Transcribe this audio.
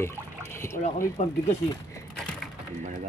Wala kami pambigas eh.